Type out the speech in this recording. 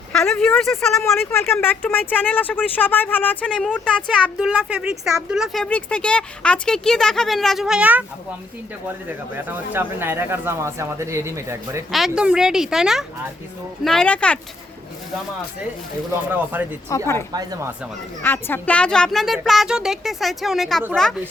Hello viewers, আসসালামু আলাইকুম, welcome back to my channel. আশা করি সবাই ভালো আছেন। এই মুহূর্তে আছে আব্দুল্লাহ ফেব্রিক্স। আব্দুল্লাহ ফেব্রিক্স থেকে আজকে কি দেখাবেন রাজু ভাইয়া? আপু, আমি তিনটা কোয়ালিটি দেখাবো। এটা হচ্ছে আপনার নাইরা কাট জামা আছে আমাদের রেডিমেড একবারে। একদম রেডি, তাই না? আর কিছু নাইরা কাট। কিছু জামা আছে, এগুলো আমরা অফারে দিচ্ছি। অফারে। আর পায়জামা আছে আমাদের। আচ্ছা, প্লাজো, আপনাদের প্লাজো দেখতে চাইছে অনেক আপুরা।